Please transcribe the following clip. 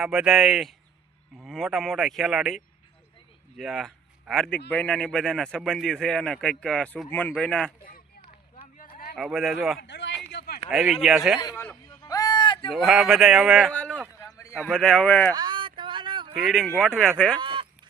આ બધાય મોટા મોટા ખેલાડી, જે આ હાર્દિકભાઈના ની બધાના સંબંધી છે અને કંઈક શુભમનભાઈના, આ બધા જો આવી ગયા છે. જો આ બધા હવે ફિલ્ડિંગ ગોઠવે છે.